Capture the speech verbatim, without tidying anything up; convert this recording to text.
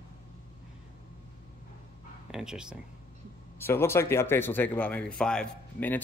Interesting. So it looks like the updates will take about maybe five minutes.